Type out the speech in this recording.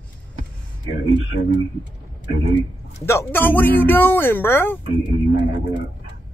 Yeah, 87, 88. Dog, what are you doing, bro? 881 overlap.